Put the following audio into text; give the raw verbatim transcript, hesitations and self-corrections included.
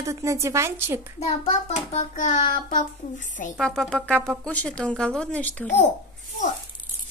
Тут на диванчик? Да, папа пока покушай. Папа пока покушает, он голодный, что ли? О, вот.